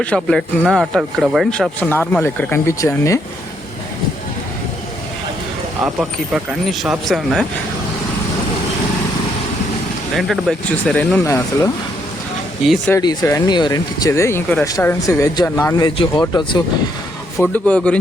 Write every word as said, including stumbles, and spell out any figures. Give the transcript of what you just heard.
షాప్లు ఎట్టున్నా అట్లా ఇక్కడ wine shops normal ఇక్కడ కనిపించాయి అన్ని. ఆ పక్క ఈ పక్క అన్ని షాప్సే ఉన్నాయి. రెంటెడ్ బైక్ చూసారు ఎన్ని ఉన్నాయి అసలు. ఈ సైడ్ ఈ సైడ్ అన్ని రెంట్ ఇచ్చేదే. ఇంకో restaurants, veg and non veg hotels, food గురించి.